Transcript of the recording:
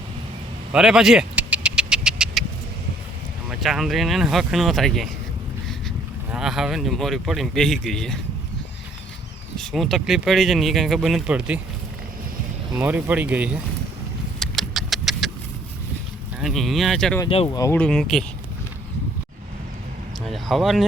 અરે પછી આમાં ચાંદરીને એને હક ન થાય ક્યાંય. આ હવે ને મોરી પડીને બેસી ગઈ છે. શું તકલીફ પડી છે ને એ કંઈ ખબર નથી પડતી. મોરી પડી ગઈ છે. અને અહીંયા ચરવા જવું આવડું મૂકી. આજે સવારની.